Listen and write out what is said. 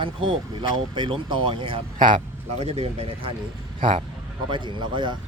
านโคกหรือเราไปล้มตออย่างเงี้ยครับ ครับ เราก็จะเดินไปในท่านี้ ครับ พอไปถึงเราก็จะ